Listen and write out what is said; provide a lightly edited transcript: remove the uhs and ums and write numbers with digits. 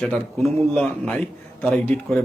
সেটার কোনো মূল্য নাই, তারা এডিট করে।